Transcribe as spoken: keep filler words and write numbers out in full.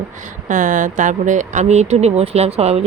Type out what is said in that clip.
তারপরে আমি একটুখানি বসলাম, সবাই বলছে।